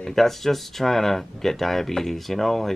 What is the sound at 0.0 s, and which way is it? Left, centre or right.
Speech, centre.